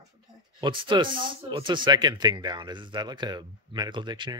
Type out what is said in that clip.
What's the second thing down? Is that like a medical dictionary?